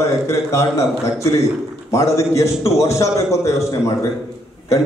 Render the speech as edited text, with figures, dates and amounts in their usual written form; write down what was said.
ಎಕರೆ ಕಾಡನ್ನ actually ಮಾಡೋದಕ್ಕೆ ಎಷ್ಟು ವರ್ಷ ಬೇಕು ಅಂತ ಯೋಚನೆ ಮಾಡ್ರಿ.